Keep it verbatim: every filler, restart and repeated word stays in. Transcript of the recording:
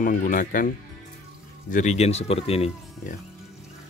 Menggunakan jerigen seperti ini ya.